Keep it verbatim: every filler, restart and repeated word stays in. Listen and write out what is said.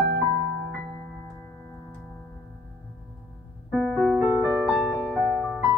(no speech)